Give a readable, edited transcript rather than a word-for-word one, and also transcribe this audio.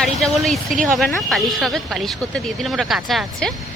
শাড়িটা বললো ইস্ত্রি হবে না, পালিশ হবে, পালিশ করতে দিয়ে দিলাম, ওটা কাঁচা আছে।